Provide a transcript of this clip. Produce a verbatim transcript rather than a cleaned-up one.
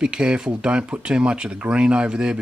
Be careful, don't put too much of the green over there.